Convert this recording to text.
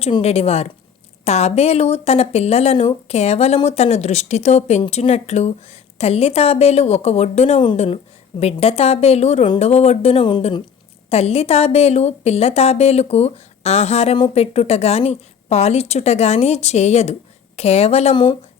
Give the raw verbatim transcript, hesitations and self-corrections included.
చుండెడివారు. తాబేలు తన పిల్లలను కేవలము తన దృష్టితో పెంచునట్లు తల్లి తాబేలు ఒక ఒడ్డున ఉండును, బిడ్డ తాబేలు రెండవ ఒడ్డున ఉండును. తల్లి తాబేలు పిల్ల తాబేలుకు ఆహారము పెట్టుట గాని పాలిచ్చుట గాని చేయదు. కేవలము.